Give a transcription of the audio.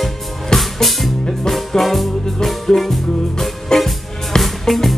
Het was koud, het was donker.